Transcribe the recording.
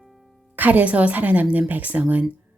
칼에서 살아남는 백성은